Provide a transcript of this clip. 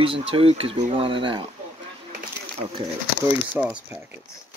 Using two because we're running out. Okay, 3 sauce packets.